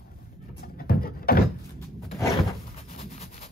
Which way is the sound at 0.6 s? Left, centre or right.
Left.